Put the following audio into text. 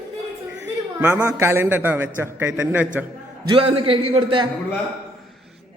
Mama കലണ്ട കേട്ടോ, വെച്ചോ, കൈ തന്നെ വെച്ചോ. ജു അതൊന്ന് കഴുകി കൊടുത്തേ.